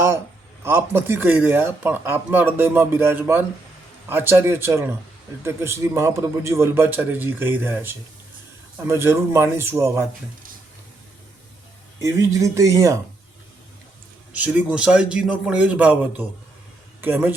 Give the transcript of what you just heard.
આ આપ નથી કહી રહ્યા, પણ આપના હૃદયમાં બિરાજમાન આચાર્ય ચરણ એટલે કે શ્રી મહાપ્રભુજી વલ્લભાચાર્યજી કહી રહ્યા છે. અમે જરૂર માનીશું આ વાતને. એવી જ રીતે અહીંયા શ્રી ગોસાઈજીનો પણ એ જ ભાવ હતો કે અમે.